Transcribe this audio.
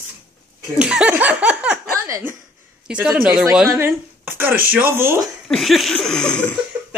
Okay. Lemon. Does it He's got another taste like one. Lemon? I've got a shovel.